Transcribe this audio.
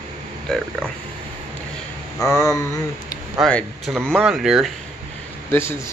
There we go. Alright, to the monitor. This is